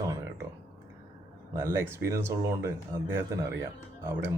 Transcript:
കേട്ടോ. നല്ല എക്സ്പീരിയൻസ് ഉള്ളതുകൊണ്ട് അദ്ദേഹത്തിനറിയാം അവിടെ.